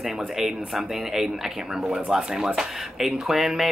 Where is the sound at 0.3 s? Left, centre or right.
Centre.